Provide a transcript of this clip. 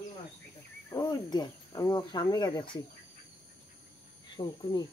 ওই দেখ, আমি ওর সামনে গিয়ে দেখছি শঙ্কুনি।